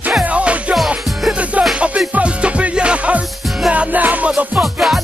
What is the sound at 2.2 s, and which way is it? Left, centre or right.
Music, centre.